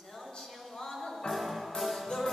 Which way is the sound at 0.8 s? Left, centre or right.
Centre.